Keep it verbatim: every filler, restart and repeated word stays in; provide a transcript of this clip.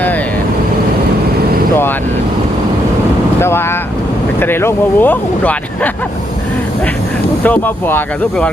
ย อุดร แต่ว่าเป็นจะได้ลงมาวัวอุดร โทรมาบอกกันสู้ไปวัน.